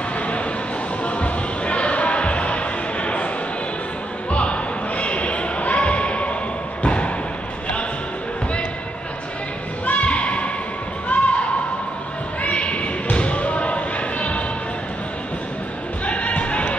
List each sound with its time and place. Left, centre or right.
1.0 s basketball bounce: left
4.3 s basketball bounce: left
9.8 s a sound: left
11.1 s basketball bounce: left
16.1 s music: left